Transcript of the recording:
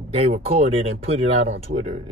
They recorded and put it out on Twitter.